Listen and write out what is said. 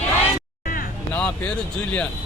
నా పేరు జూలియన్.